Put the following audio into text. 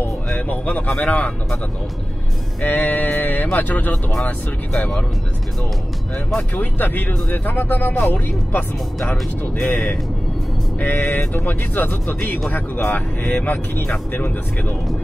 まあ、他のカメラマンの方と、まあ、ちょろちょろっとお話しする機会はあるんですけど、まあ、今日行ったフィールドでたまたままあ、オリンパス持ってはる人で、まあ、実はずっと D500 が、まあ、気になってるんですけど、